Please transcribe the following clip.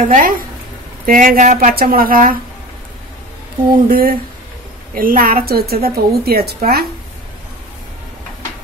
தேங்காய், பச்சை மிளகா, பூண்டு எல்லாம் அரைச்சி வச்சதை இப்போ ஊற்றியாச்சுப்பா.